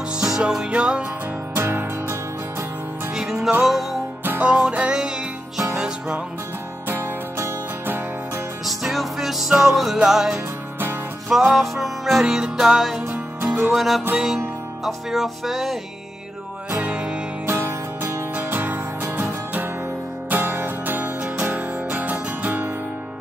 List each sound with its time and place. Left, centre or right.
0.2 s music: centre
1.5 s music: right
3.2 s music: centre
4.4 s music: centre
6.9 s music: right
8.6 s music: centre
13.1 s music: right
13.7 s music: centre
16.7 s music: centre
17.5 s music: right
18.3 s music: right